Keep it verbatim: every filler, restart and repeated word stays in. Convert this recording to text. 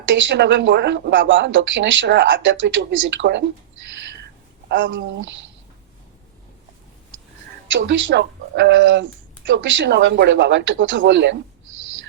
তেইশে নভেম্বর বাবা দক্ষিণেশ্বর আদ্যাপীঠও ভিজিট করেন। চব্বিশ চব্বিশে নভেম্বরে বাবা একটা কথা বললেন।